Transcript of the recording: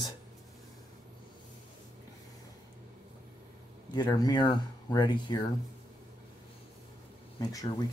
Get our mirror ready here. Make sure we